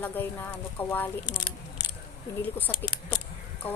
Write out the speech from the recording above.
Lagay na ano, kawali ng binili ko sa TikTok.